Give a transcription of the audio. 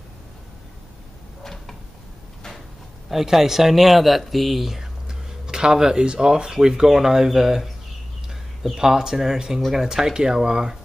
Okay, so now that the cover is off, we've gone over the parts and everything. We're going to take our